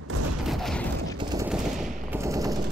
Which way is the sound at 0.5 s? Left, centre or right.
Centre.